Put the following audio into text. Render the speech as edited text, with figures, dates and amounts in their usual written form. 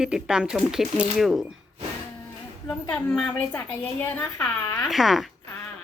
ที่ติดตามชมคลิปนี้อยู่ ร่วมกันมาบริจาคกันเยอะๆนะคะ ค่ะ ค่ะ